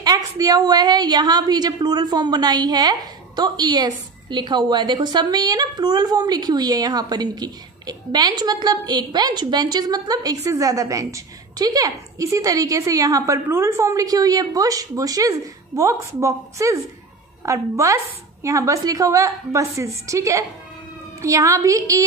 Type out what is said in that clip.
X दिया हुआ है, यहाँ भी जब प्लूरल फॉर्म बनाई है तो ES लिखा हुआ है। देखो सब में ये ना प्लूरल फॉर्म लिखी हुई है यहाँ पर इनकी। बेंच मतलब एक बेंच, बेंचेस मतलब एक से ज्यादा बेंच, ठीक है। इसी तरीके से यहाँ पर प्लूरल फॉर्म लिखी हुई है, Bush, bushes, box, boxes, और बस, यहाँ बस लिखा हुआ है, बसेस, ठीक है। यहाँ भी।